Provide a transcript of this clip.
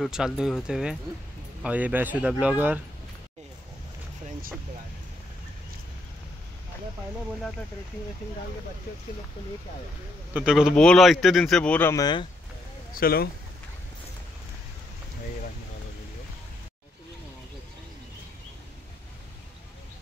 चालू होते हुए और ये बैसुदा ब्लॉगर। फ्रेंडशिप बढ़ा। पहले बोला था ट्रेकिंग वेकिंग डाल के बच्चे अच्छे लोग को लेके आया। तो तेरे को तो बोल रहा, इतने दिन से बोल रहा मैं। चलो।